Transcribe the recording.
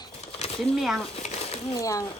กินเมี่ยง กินเมี่ยง